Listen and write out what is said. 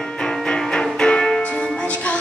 Too much.